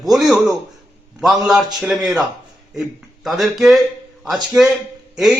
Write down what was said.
বলি হলো বাংলার ছেলেমেয়েরা। এই তাদেরকে আজকে এই।